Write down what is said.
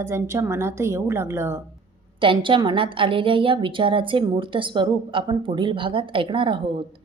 महाराजांच्या मनात येऊ लागलं. त्यांच्या मनात आलेल्या या विचाराचे मूर्त स्वरूप आपण पुढील भागात ऐकणार आहोत.